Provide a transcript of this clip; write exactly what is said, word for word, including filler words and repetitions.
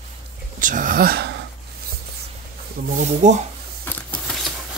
자, 이거 먹어보고.